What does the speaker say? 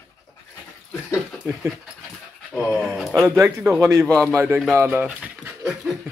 Oh. En dan denkt hij nog wel niet van mij, denkt Nala.